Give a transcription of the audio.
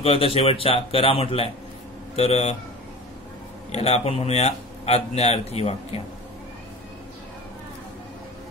कळतं शेवटच्या करा म्हटलंय, तर याला आपण म्हणूया आज्ञार्थी वाक्य.